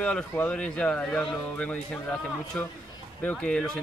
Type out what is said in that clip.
A los jugadores ya os lo vengo diciendo desde hace mucho, veo que los